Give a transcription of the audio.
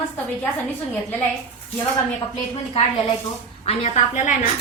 मस्तपैकी असा निसून घेतलेला आहे. हे बघा, मी एका प्लेटमध्ये काढलेला आहे तो. आणि आता आपल्याला आहे ना.